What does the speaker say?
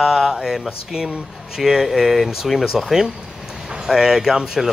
מסכים שיהיה נישואים אזרחיים, גם של